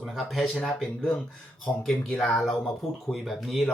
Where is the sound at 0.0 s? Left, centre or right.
Centre.